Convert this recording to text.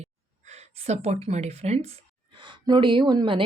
Support ಮಾಡಿ friends. ನೋಡಿ, ಒಂದು ಮನೆ.